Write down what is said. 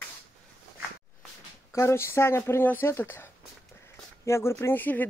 Короче, Саня принес этот. Я говорю, принеси ведро.